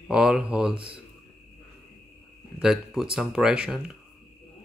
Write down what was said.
All holes that put some pressure.